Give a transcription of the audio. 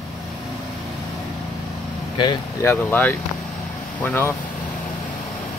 Okay, yeah, the light went off.